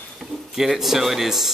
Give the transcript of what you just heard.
Get it so it is